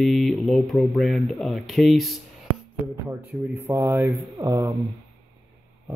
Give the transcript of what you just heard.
Lowepro brand case, Vivitar 285.